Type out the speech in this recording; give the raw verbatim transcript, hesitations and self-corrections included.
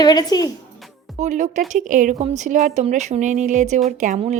পেরেছি। ওর লুকটা ঠিক এরকম ছিল, আর তোমরা শুনে নিলে যে ওর কেমন।